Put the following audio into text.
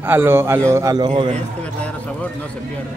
A los jóvenes. Este verdadero sabor no se pierda.